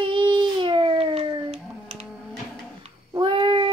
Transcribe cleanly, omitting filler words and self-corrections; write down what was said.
Here. Where?